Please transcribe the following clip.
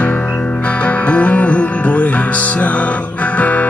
阮袂消。